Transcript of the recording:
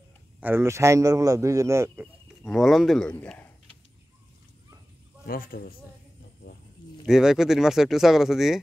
আর হলো শাইনবার পোলা দুইজনে মলম দিল। নষ্ট করছে। দিয়ে ভাই কত মারছে একটু ছাগল আছে দিয়ে।